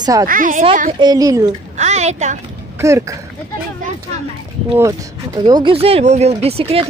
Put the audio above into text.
Saat. 1 saat 50 lira. А это? 40. Вот. O güzel bu bisiklet.